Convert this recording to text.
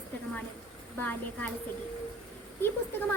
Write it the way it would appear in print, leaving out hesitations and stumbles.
പുസ്തകമാണ് ബാല്യകാലസഖി. ഈ പുസ്തകം.